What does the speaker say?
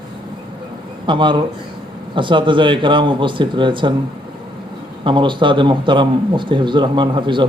আমার আসাতেজা একরাম উপস্থিত রয়েছেন, আমার ওস্তাদ মোহতারাম মুফতি হিফজুর রহমান হাফিজাহ।